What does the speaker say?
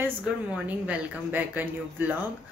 Good morning, welcome back a new vlog.